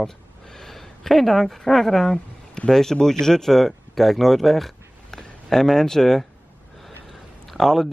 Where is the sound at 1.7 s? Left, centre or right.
Centre.